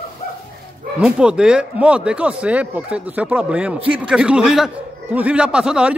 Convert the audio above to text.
Não poder morder, que eu sei, pô, do seu problema. Sim, porque inclusive já passou da hora de